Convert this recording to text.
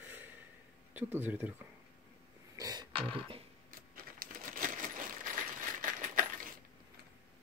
ちょっとずれてるか。悪い。